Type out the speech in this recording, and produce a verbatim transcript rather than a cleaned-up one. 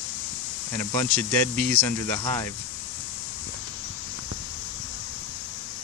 And a bunch of dead bees under the hive.